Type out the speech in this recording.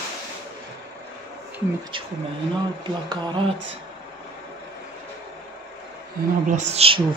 كما كتشوفوا معنا البلاكارات، هنا بلاصة الشوف.